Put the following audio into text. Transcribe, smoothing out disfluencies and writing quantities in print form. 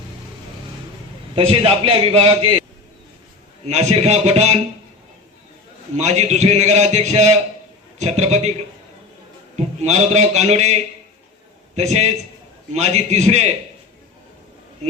तसेच आपल्या विभागाचे नासिर खान पठाण, माजी दुसरे नगराध्यक्ष छत्रपती मारोतराव कानोडे, तसेच माजी तिसरे.